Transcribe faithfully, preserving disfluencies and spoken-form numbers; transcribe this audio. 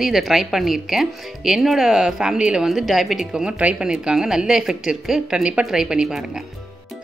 இதை ட்ரை பண்ணியிருக்கேன். என்னோடய ஃபேமிலியில் வந்து டயபெட்டிக் அவங்க ட்ரை பண்ணியிருக்காங்க, நல்ல எஃபெக்ட் இருக்குது. கண்டிப்பாக ட்ரை பண்ணி பாருங்கள்.